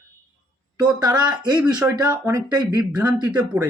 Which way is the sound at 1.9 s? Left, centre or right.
Centre.